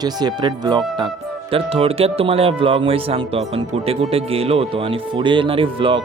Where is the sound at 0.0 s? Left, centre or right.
Centre.